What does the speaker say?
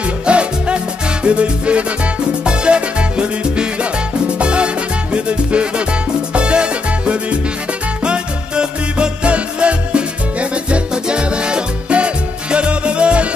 Viene y se va, felicidad. Viene y se va, felicidad. Ay, dame mi botella, Que me siento chévere. Quiero beber.